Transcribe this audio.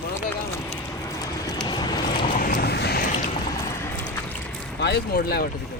पायच मोडलाय वाटतं तिथं.